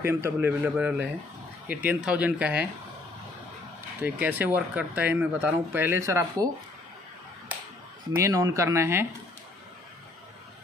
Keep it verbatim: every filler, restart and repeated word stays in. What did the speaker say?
तक अवेलेबल है। ये टेन थाउजेंड का है। तो ये कैसे वर्क करता है मैं बता रहा हूँ। पहले सर आपको मेन ऑन करना है।